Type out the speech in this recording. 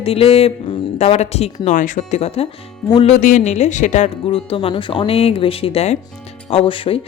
দিলে দেওয়াটা ঠিক নয়, সত্যি কথা। মূল্য দিয়ে নিলে সেটার গুরুত্ব মানুষ অনেক বেশি দেয় অবশ্যই।